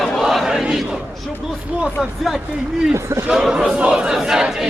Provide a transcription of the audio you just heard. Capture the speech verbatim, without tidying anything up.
Щоб росло завзяття й міць. Щоб росло завзяття.